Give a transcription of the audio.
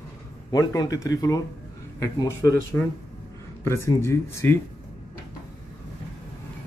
123 floor, Atmosphere restaurant, pressing G C.